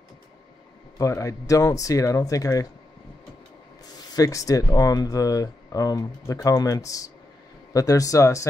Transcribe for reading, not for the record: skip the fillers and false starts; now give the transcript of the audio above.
But I don't see it. I don't think I fixed it on the comments. But there's